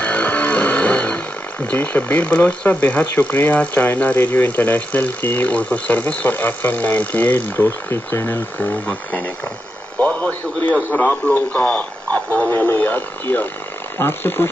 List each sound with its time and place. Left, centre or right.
0.0 s speech: centre
10.9 s speech: left